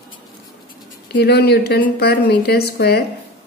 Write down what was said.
Kilonewton per meter square.